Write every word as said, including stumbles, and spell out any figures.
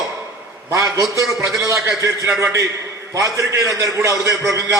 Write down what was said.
మా గొంతును ప్రజల దాకా చేర్చినటువంటి పాత్రికేయులందరూ కూడా హృదయపూర్వకంగా.